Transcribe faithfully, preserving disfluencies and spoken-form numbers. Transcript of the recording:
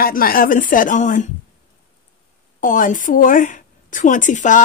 Got my oven set on, on four twenty-five.